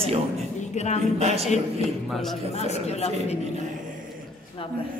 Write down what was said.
Il grande e il piccolo, il maschio e la femmina. Vabbè.